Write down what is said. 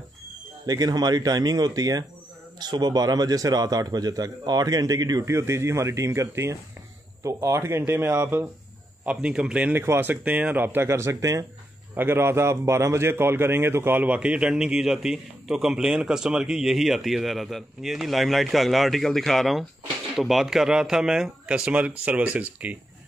लेकिन हमारी टाइमिंग होती है सुबह 12 बजे से रात 8 बजे तक। 8 घंटे की ड्यूटी होती है जी, हमारी टीम करती है। तो 8 घंटे में आप अपनी कंप्लेन लिखवा सकते हैं, राब्ता कर सकते हैं। अगर रात आप 12 बजे कॉल करेंगे तो कॉल वाकई अटेंड नहीं की जाती, तो कंप्लेन कस्टमर की यही आती है ज़्यादातर। ये जी लाइमलाइट का अगला आर्टिकल दिखा रहा हूँ। तो बात कर रहा था मैं कस्टमर सर्विसेज की।